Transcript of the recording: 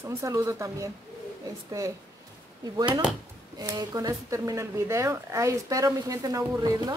Un saludo también. Y bueno, con esto termino el video. Ay, espero, mi gente, no aburrirlo.